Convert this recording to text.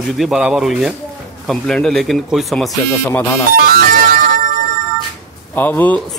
बराबर हुई है कंप्लेंट है, लेकिन कोई समस्या का समाधान आज तक नहीं हुआ। अब।